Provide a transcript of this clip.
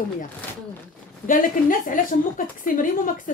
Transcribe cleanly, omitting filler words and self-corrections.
قال لك الناس علاش أمك كتكسي مريم وما.